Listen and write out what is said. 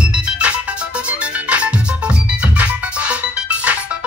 (no speech)